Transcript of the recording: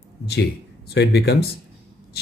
J. So it becomes